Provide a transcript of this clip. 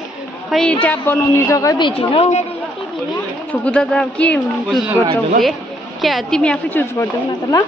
खै ट्याप बनाउने जग्गै भेटिन हौ। छोकु दादा के चुज गर्छ उसले? क्या तिमी आफै चुज गरिदेऊ न त ल।